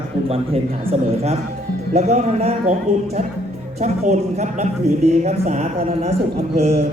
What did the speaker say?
คุณวันเพ็ญหาเสมอครับ แล้วก็ทางด้านของคุณชัชพลครับนับถือดีครับสาธารณสุขอำเภอ